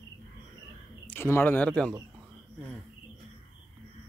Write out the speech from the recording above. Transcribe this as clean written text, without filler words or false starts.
ഇന്ന് മഴ നേരത്തെ ആണെന്ന് തോന്നുന്നു.